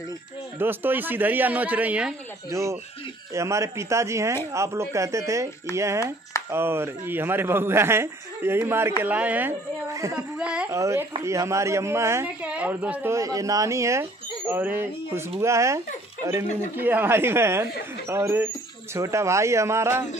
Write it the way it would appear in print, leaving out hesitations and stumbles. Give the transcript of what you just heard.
दोस्तों ये सिधरिया नोच रही हैं, जो ये हमारे पिताजी हैं, आप लोग कहते थे ये हैं, और ये हमारे बबुआ हैं, यही मार के लाए हैं। और ये हमारी अम्मा है, और दोस्तों ये नानी है, और ये खुशबुआ है, और ये मिनकी है हमारी बहन, और ये छोटा भाई है हमारा।